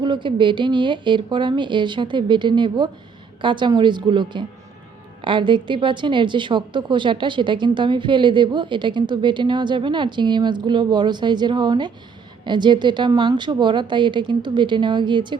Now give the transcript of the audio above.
গুলোকে বেটে নিয়ে এরপর আমি এর সাথে বেটে নেব কাঁচামরিচগুলোকে। আর দেখতেই পাচ্ছেন এর যে শক্ত খোসাটা সেটা কিন্তু আমি ফেলে দেব, এটা কিন্তু বেটে নেওয়া যাবে না। আর চিংড়ি মাছগুলো বড় সাইজের হওয়ানে, যেহেতু এটা মাংস বড়া তাই এটা কিন্তু বেটে নেওয়া গিয়েছে।